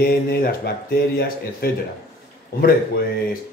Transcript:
las bacterias, etcétera. Hombre, pues.